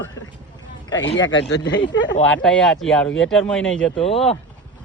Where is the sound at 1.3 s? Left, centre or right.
Left.